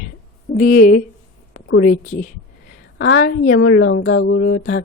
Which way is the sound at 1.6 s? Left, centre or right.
Left.